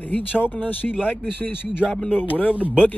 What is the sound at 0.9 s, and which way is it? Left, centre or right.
Speech, right.